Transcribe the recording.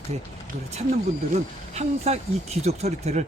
이거를 찾는 분들은 항상 이 귀족 서리태를.